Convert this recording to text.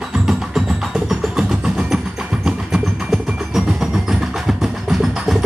(no speech)